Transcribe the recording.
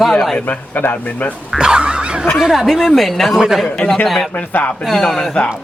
ก็อร่อย เหม็นไหมกระดาษเหม็นไหม กระดาษพี่ไม่เหม็นนะ ไม่ได้ไอ้เนี่ยแมงสาบเป็นที่นอนแมงสาบ